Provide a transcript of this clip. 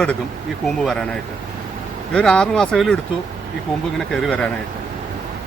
എടുക്കും ഈ കൂമ്പ് വരാനായിട്ട്. ഇതൊരു 6 മാസമെങ്കിലും എടുത്തു ഈ കൂമ്പ് ഇങ്ങനെ കയറി വരാനായിട്ട്.